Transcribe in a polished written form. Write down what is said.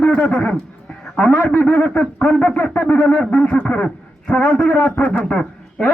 ভিডিওটা দেখেন, আমার ভিডিও করতে কমপক্ষে একটা ভিডিও আমি একদিন শুট করি, সকাল থেকে রাত পর্যন্ত।